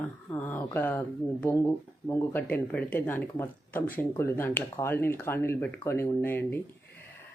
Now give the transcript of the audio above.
ఒక బొంగు కట్టెను పెడితే దానికి మొత్తం శంకులు దాంట్లో కాలనీలు కాలనీలు పెట్టుకొని ఉన్నాయండి.